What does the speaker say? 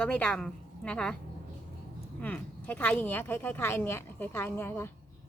ก็ไม่ดำนะคะ คล้ายๆอย่างเงี้ยคล้ายๆอันเนี้ยคล้ายๆอันเนี้ยค่ะ